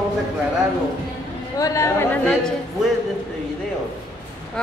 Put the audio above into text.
Vamos a aclararlo. Hola, buenas noches. Después de este video.